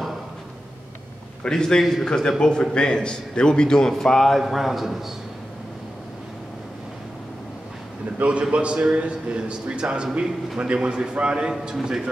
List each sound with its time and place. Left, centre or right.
1.4 s a man's voice: centre
4.4 s a man's voice: centre
8.2 s a man's voice: right